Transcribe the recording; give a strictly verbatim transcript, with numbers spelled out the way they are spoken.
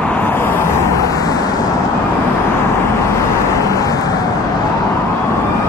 (no speech)